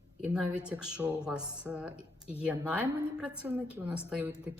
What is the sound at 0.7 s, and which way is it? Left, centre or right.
Speech, centre.